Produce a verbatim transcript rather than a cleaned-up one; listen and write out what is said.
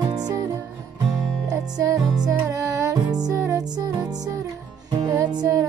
La-ta-da, la-ta-da, la-ta-da, la-ta-da, la-ta-da.